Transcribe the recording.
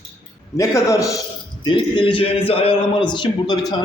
Ne kadar delik deleceğinizi ayarlamanız için burada bir tane